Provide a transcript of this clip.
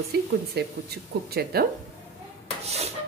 కొంచెంసేపు కుక్ చేద్దాం.